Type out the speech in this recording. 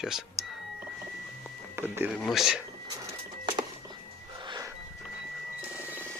Зараз подивимось.